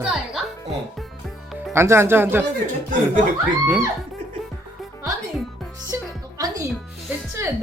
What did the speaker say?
여자애가? 어. 앉아, 앉아, 앉아. 응? 아니, 애초에.